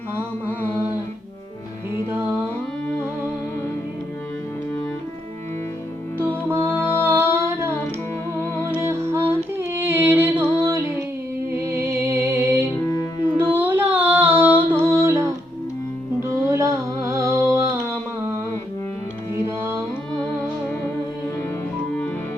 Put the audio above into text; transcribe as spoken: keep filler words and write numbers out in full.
আমার হৃদয়। তোমার আপন হাতের দোলে দোলাও দোলাও দোলাও আমার হৃদয়।